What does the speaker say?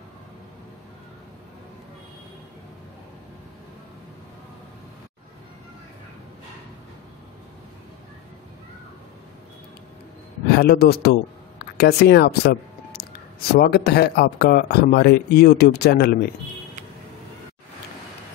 Hello दोस्तों, कैसे हैं आप सब। स्वागत है आपका हमारे YouTube channel में।